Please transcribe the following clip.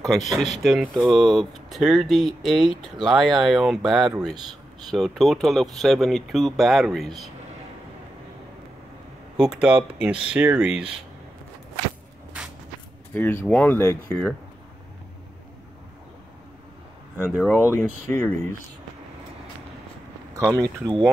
Consistent of 38 LiIon batteries, so total of 72 batteries hooked up in series. Here's one leg here, and they're all in series coming to